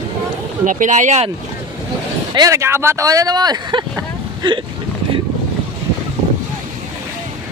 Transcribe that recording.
Napilayan. Ayan, nagkakabata na naman.